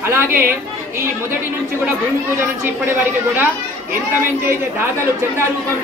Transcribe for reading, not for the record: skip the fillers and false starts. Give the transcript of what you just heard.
అలాగే ఈ మొదటి నుంచి కూడా భూమి పూజ నుంచి ఇప్పటి వరకు కూడా ఎంతమంది అయితే దాతలు చందా రూపంలో.